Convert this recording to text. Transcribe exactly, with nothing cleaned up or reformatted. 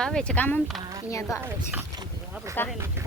આવે છે કામ અહીંયા તો આવે છે. આપણે ઘરે.